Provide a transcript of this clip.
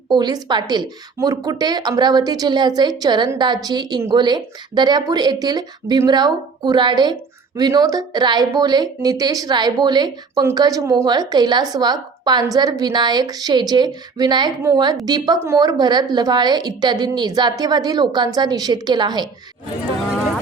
Police Patil Murkute, Amravati जिल्ह्याचे चरणदाजी इंगोले, दर्यापूर येथील भीमराव कुराडे, विनोद रायबोले, नितेश रायबोले, पंकज मोहोळ, कैलास वाघ, पांजर विनायक शेजे, विनायक मोहोळ, दीपक मोर, भरत लव्हाळे इत्यादींनी जातीवादी लोकांचा निषेध केला आहे.